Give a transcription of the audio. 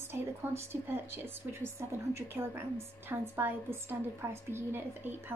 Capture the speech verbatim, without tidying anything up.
Take the quantity purchased, which was seven hundred kilograms, times by the standard price per unit of eight pounds.